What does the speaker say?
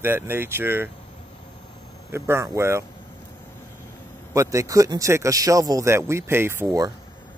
That nature. It burnt well. But they couldn't take a shovel that we pay for.